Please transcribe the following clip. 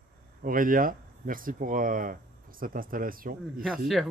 Aurélien, merci pour cette installation ici. Merci à vous.